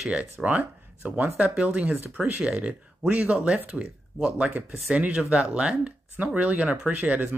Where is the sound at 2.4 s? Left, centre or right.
Centre.